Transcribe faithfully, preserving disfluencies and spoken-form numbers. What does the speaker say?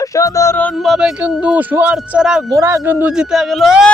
অসাধারণ ভাবে কিন্তু শুয়ার ছাড়া ঘোড়া কিন্তু জিতে গেল।